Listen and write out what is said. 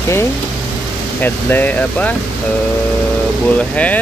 Oke, headlight apa, bullhead.